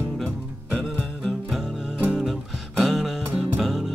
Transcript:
(no speech)